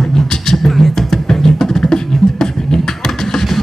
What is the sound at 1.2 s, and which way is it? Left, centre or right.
Music, centre.